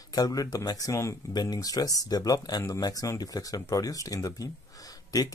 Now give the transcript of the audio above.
Calculate the maximum bending stress developed and the maximum deflection produced in the beam. Take